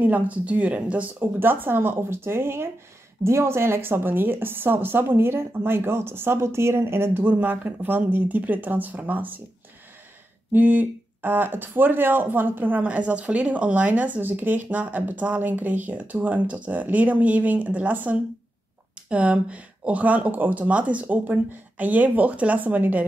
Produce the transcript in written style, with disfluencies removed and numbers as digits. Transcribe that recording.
Niet lang te duren. Dus ook dat zijn allemaal overtuigingen die ons eigenlijk saboteren, oh my god, saboteren in het doormaken van die diepere transformatie. Nu, het voordeel van het programma is dat het volledig online is. Dus je krijgt na een betaling krijg je toegang tot de leeromgeving en de lessen gaan ook automatisch open. En jij volgt de lessen wanneer je